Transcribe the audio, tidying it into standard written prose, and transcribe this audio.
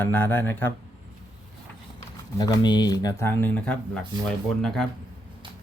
ณาได้นะครับ แล้วก็มีอีกแนวทางหนึ่งนะครับ หลักหน่วยบนนะครับ